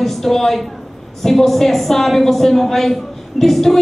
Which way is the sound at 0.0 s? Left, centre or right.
Centre.